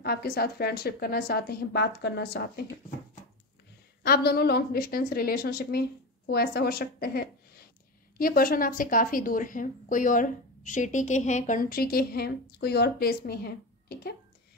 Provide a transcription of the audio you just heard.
आपके साथ फ्रेंडशिप करना चाहते हैं, बात करना चाहते हैं। आप दोनों long distance relationship में हो, ऐसा हो सकता है। ये पर्सन आपसे काफ़ी दूर हैं, कोई और सिटी के हैं, कंट्री के हैं, कोई और प्लेस में हैं, ठीक है।